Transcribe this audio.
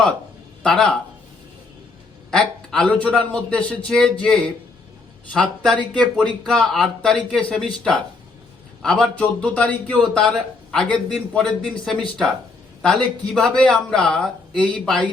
তারা এক আলোচনার মধ্যে এসেছে যে 7 তারিখে পরীক্ষা, 8 তারিখে সেমিস্টার, আবার 14 তারিখেও তার আগের দিন পরের দিন সেমিস্টার। তাহলে কিভাবে আমরা এই বাইরে